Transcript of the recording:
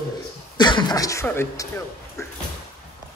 I'm not trying to kill.